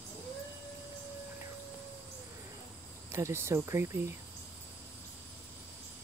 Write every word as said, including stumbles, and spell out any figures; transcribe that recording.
That is so creepy.